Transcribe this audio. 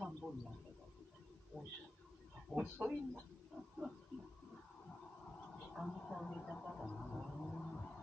3本なんだけど。遅いんだ。日陰が上だからな。